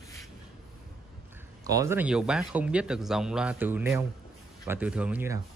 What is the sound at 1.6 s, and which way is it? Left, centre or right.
Speech, centre.